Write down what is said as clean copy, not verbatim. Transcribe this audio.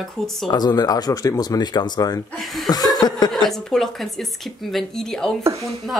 Kurz so. Also wenn Arschloch steht, muss man nicht ganz rein. Also Poloch könnt ihr skippen, wenn ich die Augen verbunden habe.